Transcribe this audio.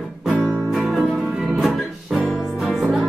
Я исчезну.